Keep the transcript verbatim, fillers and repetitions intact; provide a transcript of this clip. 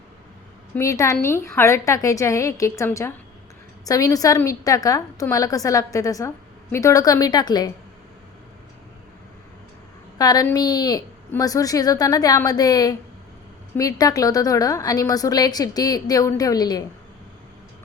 मीठ आणि हळद टाकायची आहे एक एक चमचा. चवीनुसार मीठ टाका, तुम्हाला कसं लागतं तसं. मी थोडं कमी टाकलं आहे, कारण मी मसूर शिजवताना त्यामध्ये मीठ टाकलं होतं थोडं आणि मसूरला एक शिट्टी देऊन ठेवलेली आहे.